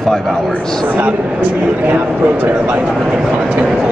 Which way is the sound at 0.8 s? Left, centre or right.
Right.